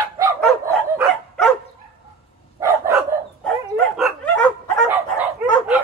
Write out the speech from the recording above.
(no speech)